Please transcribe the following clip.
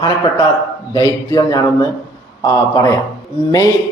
പ്രധാനപ്പെട്ട ഡേറ്റുകൾ ഞാനൊന്ന് പറയാം. മെയ്